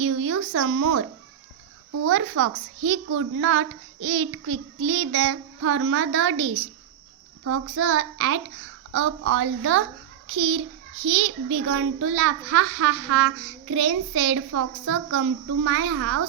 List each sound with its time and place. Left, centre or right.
0.0 s speech: right
2.0 s a child's voice: right